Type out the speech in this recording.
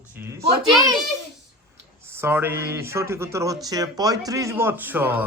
25। Sorry, সঠিক উত্তর হচ্ছে 35 বছর।